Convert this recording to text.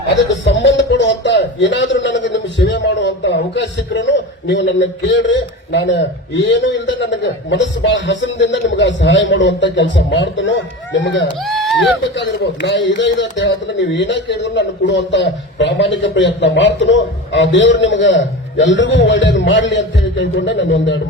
ಅದಕ್ಕೆ ಸಂಬಂಧ ಪಡುವಂತ ಏನಾದ್ರೂ ನನಗೆ ನಿಮ್ಮ ಸೇವೆ ಮಾಡುವಂತ ಅವಕಾಶ ಸಿಕ್ಕರೂ ನೀವು ನನ್ನ ಕೇಳ್ರಿ. ನಾನು ಏನೂ ಇಲ್ಲದೆ ನನಗೆ ಮನಸ್ಸು ಬಹಳ ಹಸನದಿಂದ ನಿಮ್ಗೆ ಸಹಾಯ ಮಾಡುವಂತ ಕೆಲಸ ಮಾಡ್ತನೋ. ನಿಮ್ಗ ಏನ್ ಬೇಕಾಗಿರ್ಬೋದು, ನಾ ಇದೇ ಇದೆ ಅಂತ ಹೇಳ್ತಾರೆ, ನೀವು ಏನೇ ಕೇಳಿದ್ರು ನಾನು ಕೊಡುವಂತ ಪ್ರಾಮಾಣಿಕ ಪ್ರಯತ್ನ ಮಾಡ್ತನೋ. ಆ ದೇವರು ನಿಮ್ಗ ಎಲ್ರಿಗೂ ಒಳ್ಳೇದು ಮಾಡ್ಲಿ ಅಂತ ಹೇಳಿ ಕೇಳ್ಕೊಂಡೆ ನಾನು ಒಂದೆರಡು.